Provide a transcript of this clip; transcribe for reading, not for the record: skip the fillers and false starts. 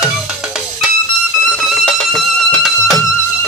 (no speech)